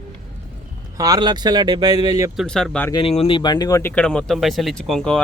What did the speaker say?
6,75,000 చెప్తుండు sir, bargaining ఉంది. ఈ బండి కొంటే ఇక్కడ మొత్తం పైసలు ఇచ్చి కొనుక్కోవాలి.